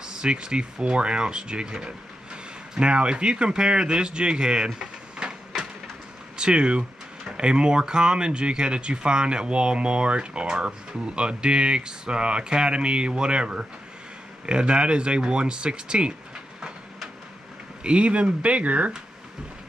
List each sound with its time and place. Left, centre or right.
0.0 s speech: right
6.3 s speech: right
17.8 s speech: right